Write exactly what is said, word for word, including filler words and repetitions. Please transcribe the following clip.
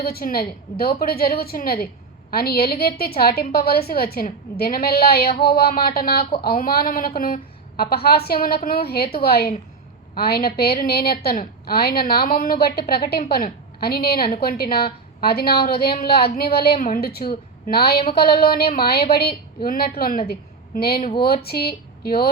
జరుగుచున్నది, దోపుడు జరుగుచున్నది అని ఎలుగెత్తి చాటింపవలసి వచ్చెను. దినమెల్లా యెహోవా మాట నాకు అవమానమునకును అపహాస్యమునకును హేతువాయెను. ఆయన పేరు నేనెత్తను, ఆయన నామమును బట్టి ప్రకటింపను అని నేను అనుకొంటినా అది నా హృదయంలో అగ్నివలె మండుచు నా ఎముకలలోనే మాయబడి ఉన్నట్లున్నది. నేను ఓర్చి.